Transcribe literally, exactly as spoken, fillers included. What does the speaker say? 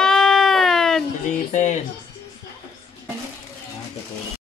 Silipin. Ah, tutulog.